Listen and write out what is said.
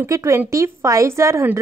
क्योंकि 25 are 100।